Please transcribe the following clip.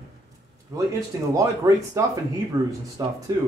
Really interesting. A lot of great stuff in Hebrews and stuff too.